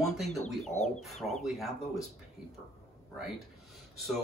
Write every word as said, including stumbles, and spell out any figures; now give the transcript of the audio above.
One thing that we all probably have though is paper, right? So